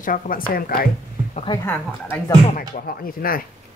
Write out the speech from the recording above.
Cho các bạn xem cái khách hàng họ đã đánh dấu vào mạch của họ như thế này.